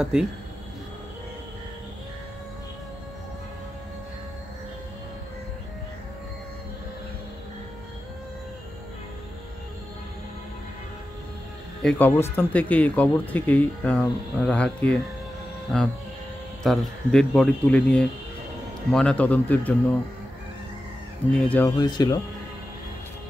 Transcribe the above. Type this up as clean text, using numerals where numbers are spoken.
এই কবরস্থান থেকে, এই কবর থেকেই রাহাকে তার ডেড বডি তুলে নিয়ে ময়না তদন্তের জন্য নিয়ে যাওয়া হয়েছিল।